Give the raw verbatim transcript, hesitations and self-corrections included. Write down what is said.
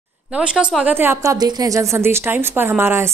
नमस्कार, स्वागत है आपका। आप देख रहे हैं जन संदेश टाइम्स पर हमारा।